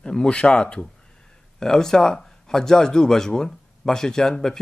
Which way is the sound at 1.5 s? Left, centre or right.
Centre.